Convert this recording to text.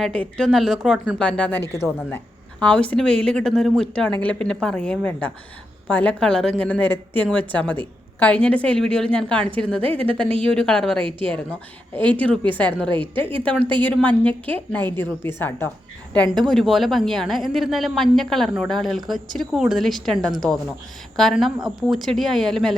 ഏറ്റവും നല്ലത് ക്രോട്ടൺ പ്ലാന്റാണെന്ന് എനിക്ക് തോന്നുന്നത്. ആവശ്യത്തിന് വെയിൽ കിട്ടുന്നൊരു മുറ്റാണെങ്കിൽ പിന്നെ പറയുകയും വേണ്ട, പല കളർ ഇങ്ങനെ നിരത്തി അങ്ങ് വെച്ചാൽ മതി. കഴിഞ്ഞ എന്റെ സെയിൽ വീഡിയോയിൽ ഞാൻ കാണിച്ചിരുന്നത് ഇതിന്റെ തന്നെ ഈ ഒരു കളർ വെറൈറ്റി ആയിരുന്നു. 80 റുപ്പീസായിരുന്നു റേറ്റ്. ഇത്തവണത്തെ ഈ ഒരു മഞ്ഞയ്ക്ക് 90 റുപ്പീസാട്ടോ. രണ്ടും ഒരുപോലെ ഭംഗിയാണ്. എന്നിരുന്നാലും മഞ്ഞ കളറിനോട് ആളുകൾക്ക് ഇച്ചിരി കൂടുതൽ ഇഷ്ടമുണ്ടെന്ന് തോന്നുന്നു. കാരണം പൂച്ചെടി ആയാലും.